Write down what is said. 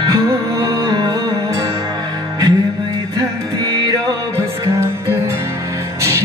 Hemai thangtiro bwskang.